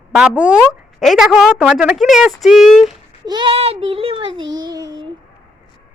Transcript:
বাবু, এই দেখো তোমার জন্য কিনে এসেছি। ইয়ে দিল্লি বসি।